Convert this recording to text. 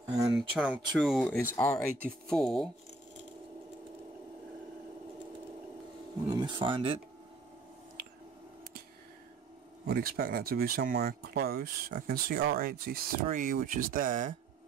And channel 2 is R84. Let me find it. Would expect that to be somewhere close. I can see R83, which is there.